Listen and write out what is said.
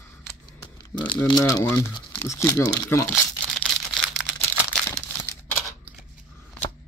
Nothing in that one. Let's keep going. Come on.